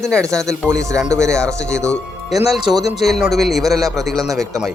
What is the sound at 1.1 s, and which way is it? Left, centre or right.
Speech, right.